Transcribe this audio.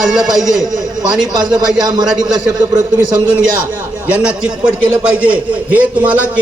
पाजलं पाहिजे, पाणी पाजलं पाहिजे. हा मराठीतला शब्द प्रयोग तुम्ही समजून घ्या. यांना चितपट केलं पाहिजे. हे तुम्हाला.